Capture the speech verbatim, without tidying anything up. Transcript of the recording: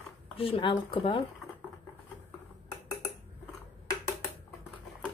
جوج معالق كبار.